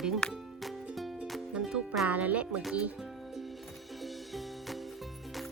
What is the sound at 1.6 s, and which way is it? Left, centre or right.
Music, centre.